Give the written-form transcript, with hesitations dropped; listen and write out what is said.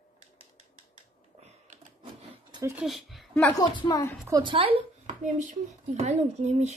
Richtig. Mal kurz heile. Nehme ich die Heilung, nehme ich.